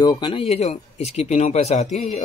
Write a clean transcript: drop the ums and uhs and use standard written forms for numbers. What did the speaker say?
का ना, ये जो इसकी पिनों पर से आती है।